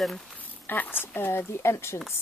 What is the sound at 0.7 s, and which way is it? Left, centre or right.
Speech, left.